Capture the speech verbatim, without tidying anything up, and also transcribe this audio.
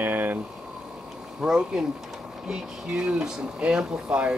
And broken E Qs and amplifiers.